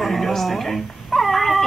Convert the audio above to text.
Are you guys thinking?